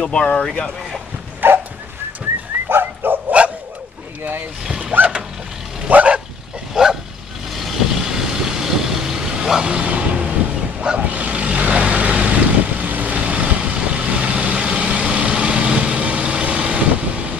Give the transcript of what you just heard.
Bar already got me. Hey guys.